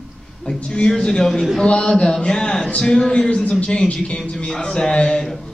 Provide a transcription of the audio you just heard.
Like 2 years ago, A while ago. Yeah, 2 years and some change, he came to me and said,